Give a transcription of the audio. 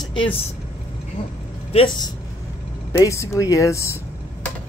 This basically is.